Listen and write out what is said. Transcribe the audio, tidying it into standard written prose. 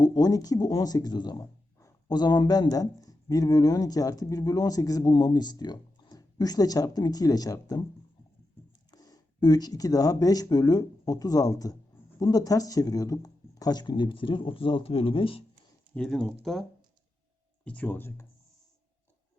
Bu 12, bu 18 o zaman. O zaman benden 1 bölü 12 artı 1 bölü 18'i bulmamı istiyor. 3 ile çarptım, 2 ile çarptım. 3, 2 daha 5 bölü 36. Bunu da ters çeviriyorduk. Kaç günde bitirir? 36 bölü 5 7.2 olacak.